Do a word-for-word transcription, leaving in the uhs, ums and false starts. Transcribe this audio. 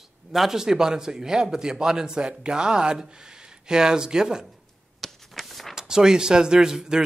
Not just the abundance that you have, but the abundance that God has given. So he says there's, there's